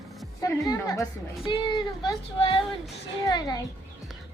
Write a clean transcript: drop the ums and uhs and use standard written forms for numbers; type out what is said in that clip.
સિંહનું બસું આવ્યું. સિંહનું બચ્ચું આવ્યું ને સિંહણ આવી.